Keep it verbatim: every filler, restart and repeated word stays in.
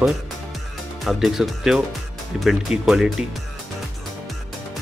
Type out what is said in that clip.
पर आप देख सकते हो ये बेल्ट की क्वालिटी।